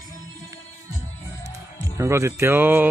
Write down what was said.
Zoo nkauj tiag tiag.